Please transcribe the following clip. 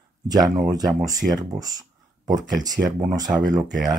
Ya no os llamo siervos, porque el siervo no sabe lo que